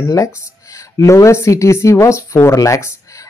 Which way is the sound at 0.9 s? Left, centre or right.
Left.